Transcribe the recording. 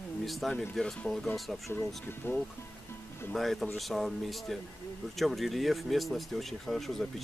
Местами, где располагался Апшеронский полк, на этом же самом месте. Причем рельеф местности очень хорошо запечатлен.